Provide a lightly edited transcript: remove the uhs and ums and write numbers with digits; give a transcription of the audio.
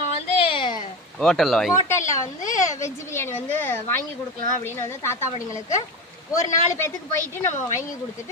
வந்து ஹோட்டலில் வாங்கி ஹோட்டலில் வந்து வெஜ் பிரியாணி வந்து வாங்கி கொடுக்கலாம் அப்படின்னு வந்து தாத்தா பாட்டிங்களுக்கு ஒரு 4 பேத்துக்கு போயிட்டு நம்ம வாங்கி கொடுத்துட்டு.